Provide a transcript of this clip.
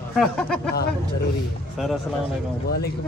हाँ, जरूरी है। सर, अस्सलाम वालेकुम। वालेकुम।